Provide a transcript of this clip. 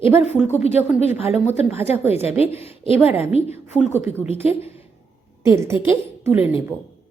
এবার ফুলকপি যখন বেশ ভালো মতন ভাজা হয়ে যাবে, এবার আমি ফুলকপিগুলিকে তেল থেকে তুলে নেব।